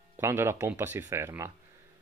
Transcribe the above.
Quando la pompa si ferma.